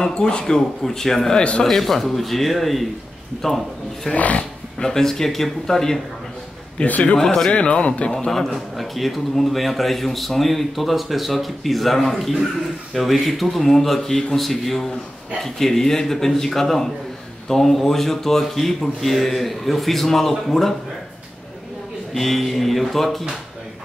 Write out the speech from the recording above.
Não curte que eu curtia, né? É isso aí, pô. Todo dia e... Então, é diferente. Ela pensa que aqui é putaria. E você viu putaria aí? Não, não tem putaria. Nada. Aqui todo mundo vem atrás de um sonho e todas as pessoas que pisaram aqui, eu vi que todo mundo aqui conseguiu o que queria e depende de cada um. Então hoje eu tô aqui porque eu fiz uma loucura e eu tô aqui.